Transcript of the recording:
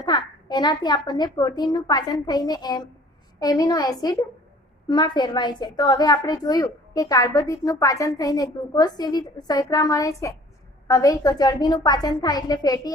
તથા એનાથી આપણને પ્રોટીનનું પાચન થઈને એમિનો એસિડમાં ફેરવાય છે. તો હવે આપણે જોયું કે કાર્બોદિતનું પાચન થઈને ગ્લુકોઝ જેવી શર્કરા મળે છે. હવે ચરબીનું પાચન થાય એટલે ફેટી.